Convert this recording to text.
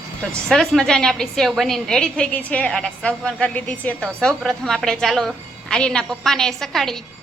તો સરસ મજાની આપણી સેવ બનીને રેડી થઈ ગઈ છે અને સર્વ પણ કરી લીધી છે. તો સૌ પ્રથમ આપણે ચાલો આર્યના પપ્પાને સખાડી.